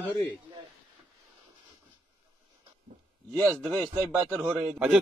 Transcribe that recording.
Горить. Єсть, дивись, цей бетер горить. А.